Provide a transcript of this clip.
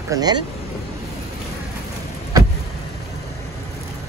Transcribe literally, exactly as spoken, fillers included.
Con él.